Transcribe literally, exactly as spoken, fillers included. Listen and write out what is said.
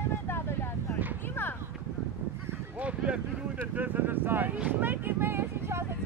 Հիմա։ Ով է do the this exercise. Հիշում եք, ես ինչ ասեցի։